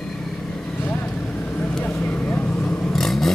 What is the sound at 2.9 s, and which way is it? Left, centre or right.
Vehicle, centre.